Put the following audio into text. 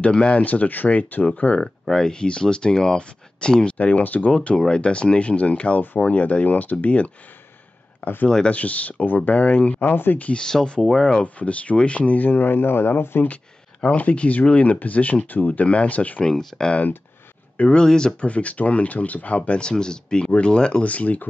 demand such a trade to occur, right? He's listing off teams that he wants to go to, right? Destinations in California that he wants to be in. I feel like that's just overbearing. I don't think he's self-aware of the situation he's in right now, and I don't think he's really in the position to demand such things. And it really is a perfect storm in terms of how Ben Simmons is being relentlessly